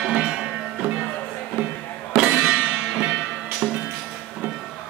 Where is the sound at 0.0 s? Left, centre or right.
Centre.